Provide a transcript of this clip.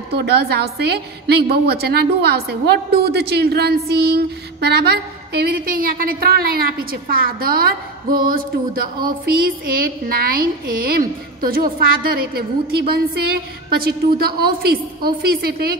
તો ડઝ આવશે નહીં, બહુવચનમાં do આવશે. What do the children sing? બરાબર? એવી રીતે અહીંયા કને ત્રણ લાઈન આપી છે. Father goes to the office at 9 AM. તો જો, ફાધર એટલે હુથી બનશે. પછી to the office, office એટલે